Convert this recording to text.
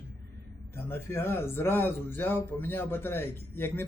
Та нафіга, зразу взяв, поміняв батарейки. Як не